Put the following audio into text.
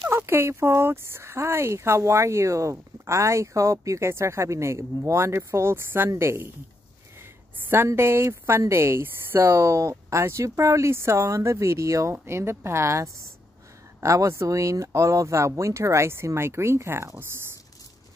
Okay, folks, hi, how are you? I hope you guys are having a wonderful Sunday. Sunday fun day. So, as you probably saw in the video in the past, I was doing all of the winterizing my greenhouse.